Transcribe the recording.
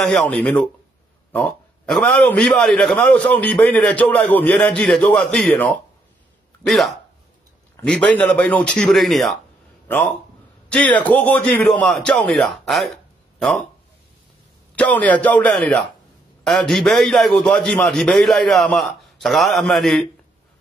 ဟျောင်းနေမင်းတို့နော်။ခင်ဗျားတို့မိဘတွေလည်းခင်ဗျားတို့စောင့်ဒီပိန်းနေတဲ့ကျုပ်လိုက်ကိုအမြဲတမ်းကြည့်တယ်ကျုပ်ကသိတယ်နော်။သိလား။ဒီပိန်းတယ်လပိန်းလုံးချီပရိန်းနေရနော်။ကြည့်တယ်ခိုးခိုးကြည့်ပြီးတော့မှကြောက်နေတာဟမ်နော်။ကြောက်နေတာကြောက်လန့်နေတာအဲဒီဘဲကြီးလိုက်ကိုသွားကြည့်မှဒီဘဲကြီးလိုက်တာမှစကားအမှန်တွေ။